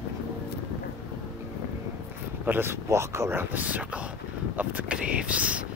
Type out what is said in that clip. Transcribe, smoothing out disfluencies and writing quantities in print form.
Let us walk around the circle of the graves.